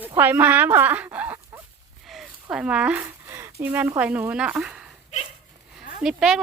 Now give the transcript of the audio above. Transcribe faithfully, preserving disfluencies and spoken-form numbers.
ควายม้าปะ ควายม้า นี่แม่นควายหนูเนาะ นี่เป๊ก.